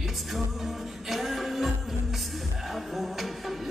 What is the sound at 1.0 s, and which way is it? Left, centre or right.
Music, centre.